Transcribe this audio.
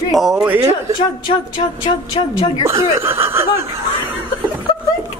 Oh, yeah. Chug, chug, chug, chug, chug, chug, chug. You're through it. Come on.